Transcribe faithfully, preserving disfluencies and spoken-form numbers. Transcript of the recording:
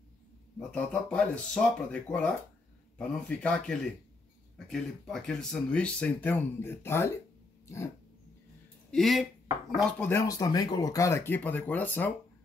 Batata palha só para decorar, para não ficar aquele, aquele, aquele sanduíche sem ter um detalhe, né? E nós podemos também colocar aqui para decoração.